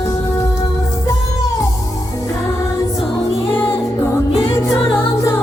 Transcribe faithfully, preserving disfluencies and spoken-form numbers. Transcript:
한 송이의 꽃잎처럼.